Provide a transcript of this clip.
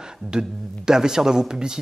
d'investir dans vos publicités.